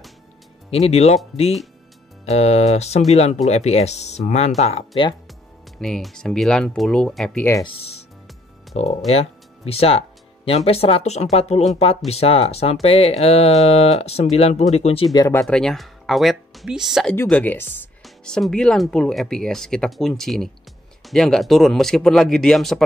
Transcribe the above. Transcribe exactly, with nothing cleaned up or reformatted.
Ini di lock di eh, sembilan puluh F P S. Mantap ya. Nih, sembilan puluh F P S. Tuh ya, bisa nyampe seratus empat puluh empat bisa, sampai eh, sembilan puluh dikunci biar baterainya awet bisa juga guys. sembilan puluh F P S kita kunci nih. Dia nggak turun meskipun lagi diam seperti